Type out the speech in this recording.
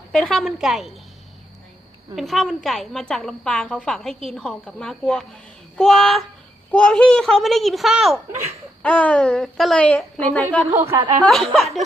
เป็นข้าวมันไก่ เป็นข้าวมันไก่มาจากลำปางเขาฝากให้กินห่อกลับมา กลัวพี่เขาไม่ได้กินข้าว เออ ก็เลยไหนๆก็ โรคขาดอาหาร เดี๋ยว